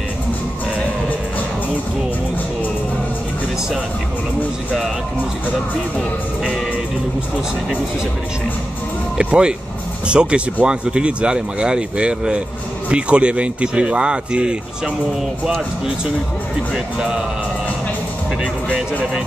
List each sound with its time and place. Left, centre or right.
9.2 s speech: centre
16.7 s speech: centre